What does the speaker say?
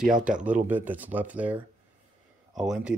Out that little bit that's left there. I'll empty